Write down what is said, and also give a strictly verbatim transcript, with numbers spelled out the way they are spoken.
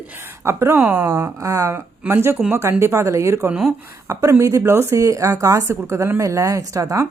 அப்புறம் மஞ்சள் குங்குமம் கண்டிப்பாக அதில் இருக்கணும். அப்புறம் மீதி ப்ளவுஸு காசு கொடுக்குறதெல்லாமே எல்லாம் எக்ஸ்ட்ரா தான்.